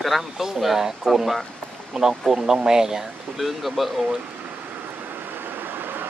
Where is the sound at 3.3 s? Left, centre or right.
Centre.